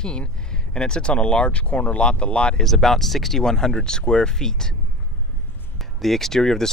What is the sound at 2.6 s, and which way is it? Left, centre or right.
Speech, centre.